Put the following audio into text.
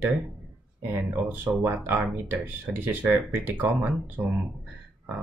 And also watt hour meters. So this is very pretty common. So